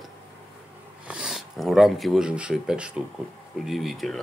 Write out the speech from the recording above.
Рамки выжившие 5 штук. Удивительно.